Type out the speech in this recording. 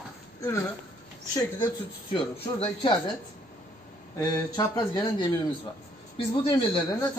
Ürünü şu şekilde tutuyorum. Şurada iki adet çapraz gelen demirimiz var. Biz bu demirlere ne